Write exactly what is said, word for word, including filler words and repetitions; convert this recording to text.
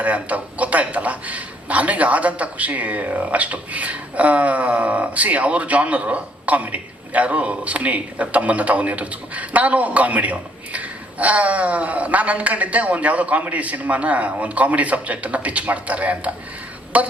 ಅಂತ ಗೊತ್ತಾಯ್ತಲ್ಲ, ನನಗೆ ಆದಂಥ ಖುಷಿ ಅಷ್ಟು. ಸಿ, ಅವ್ರ ಜಾನರು ಕಾಮಿಡಿ. ಯಾರು ಸುನಿ ತಮ್ಮನ್ನು ತಾವು ನಿರೂಪಿಸ್ಕೊ, ನಾನು ಕಾಮಿಡಿ ಅವನು. ನಾನು ಅನ್ಕೊಂಡಿದ್ದೆ ಒಂದು ಯಾವುದೋ ಕಾಮಿಡಿ ಸಿನಿಮಾನ, ಒಂದು ಕಾಮಿಡಿ ಸಬ್ಜೆಕ್ಟನ್ನು ಪಿಚ್ ಮಾಡ್ತಾರೆ ಅಂತ. ಬಟ್.